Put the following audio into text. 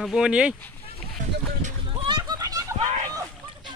बोनी है।